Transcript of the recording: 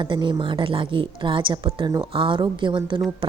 ಸಾಧನೆ ಮಾಡಲಾಗಿ ರಾಜಪುತ್ರನು ಆರೋಗ್ಯವಂತನೂ.